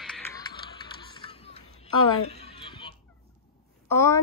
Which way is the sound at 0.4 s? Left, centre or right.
Centre.